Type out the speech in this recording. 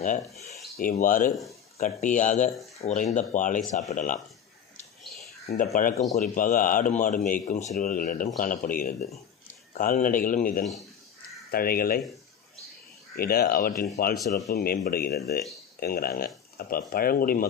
இவ்வாறு கட்டியாக உறைந்த பாலை சாப்பிடலாம். இந்த பழக்கம் குறிப்பாக ஆடு மாடு மேய்க்கும் சிறுவர்களிடம் காணப்படுகிறது. கால்நடைகளும் இதன் தழைகளை இட அவற்றின் பால் சுரப்பு மேம்படுகிறது என்கிறாங்க. அப்போ பழங்குடி.